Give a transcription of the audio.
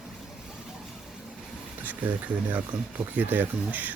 Taşkaya köyüne yakın. Toki'ye de yakınmış.